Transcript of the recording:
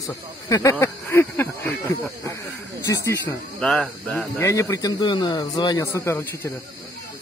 Частично. Да. Я не претендую на звание суперучителя.